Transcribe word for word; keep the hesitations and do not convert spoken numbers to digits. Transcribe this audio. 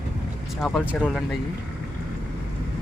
చేపల చెరువులు అండి అవి.